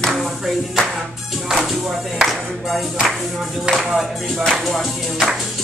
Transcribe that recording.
Going crazy now. We gonna do our thing. Everybody gonna do it hard. Everybody watching.